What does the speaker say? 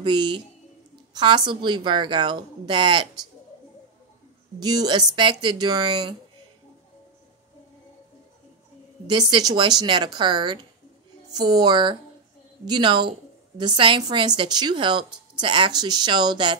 Be possibly Virgo, that you expected during this situation that occurred for, you know, the same friends that you helped to actually show that.